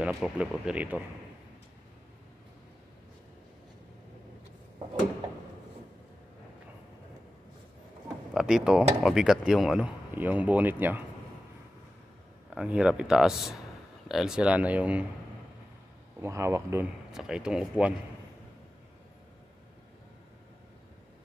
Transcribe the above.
Na forklift operator. Pati ito, mabigat yung ano, yung bonnet niya. Ang hirap itaas dahil sila na yung humahawak doon. Saka itong upuan.